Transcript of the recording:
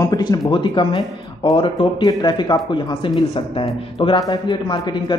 Competition बहुत ही कम है और top tier traffic आपको यहाँ से मिल सकता है। तो अगर आप एफिलिएट मार्केटिंग कर